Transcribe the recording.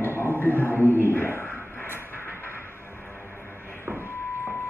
Onkel Heini Media.